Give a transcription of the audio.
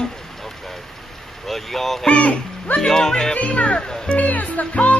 Okay. Well, y'all have. Hey, look at the Redeemer. He is the